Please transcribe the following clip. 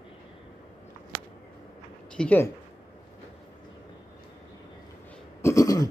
ठीक है।